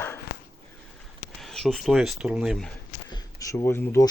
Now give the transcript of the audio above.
Що з тої сторони? Що возьму дошку.